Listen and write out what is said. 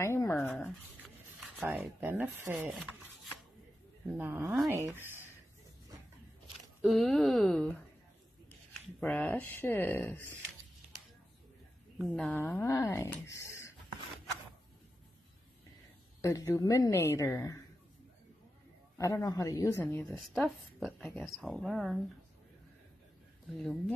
Primer by Benefit. Nice. Ooh. Brushes. Nice. Illuminator. I don't know how to use any of this stuff, but I guess I'll learn.